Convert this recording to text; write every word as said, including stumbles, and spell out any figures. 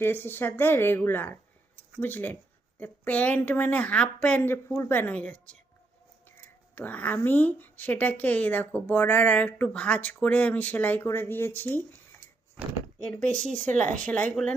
ড্রেসের সাথে রেগুলার, বুঝলে? তো প্যান্ট মানে হাফ প্যান্ট যে ফুল প্যান্ট হয়ে যাচ্ছে। তো আমি সেটাকে এই দেখো বর্ডার আর একটু ভাঁজ করে আমি সেলাই করে দিয়েছি। এর বেশি সেলাই সেলাই করলে।